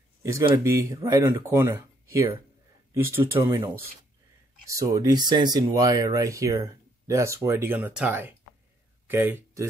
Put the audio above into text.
It's gonna be right on the corner here, these two terminals. So this sensing wire right here, that's where they're gonna tie. Okay,